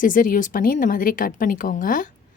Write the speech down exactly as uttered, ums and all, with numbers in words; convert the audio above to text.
Scissor use பண்ணி இந்த மாதிரி கட் பண்ணிக்கோங்க.